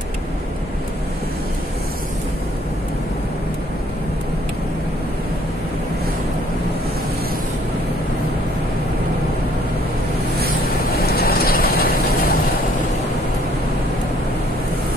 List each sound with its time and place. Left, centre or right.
10.8 s vehicle: left